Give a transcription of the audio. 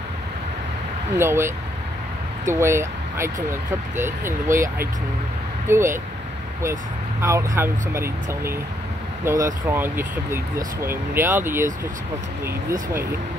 know it the way I can interpret it and the way I can do it without having somebody tell me, no, that's wrong, you should believe this way. In reality is you're supposed to believe this way.